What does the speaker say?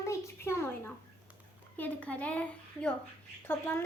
İki piyon oyunu. 7 kare yok. Toplamda.